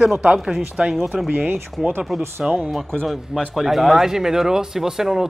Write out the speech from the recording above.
Ter notado que a gente tá em outro ambiente, com outra produção, uma coisa mais qualidade. A imagem melhorou. Se você não